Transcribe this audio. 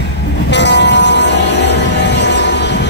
(no speech)